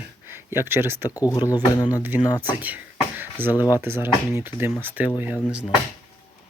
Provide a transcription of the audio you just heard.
Як через таку горловину на 12 заливати зараз мені туди мастило, я не знаю.